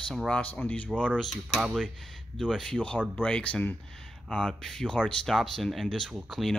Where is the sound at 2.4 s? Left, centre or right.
Centre.